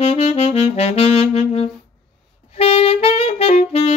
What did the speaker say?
(no speech)